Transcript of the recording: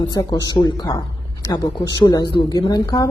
Це koszulka або koszula з długim rękawem.